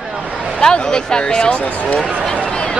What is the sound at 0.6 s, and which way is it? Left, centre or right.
Speech, left.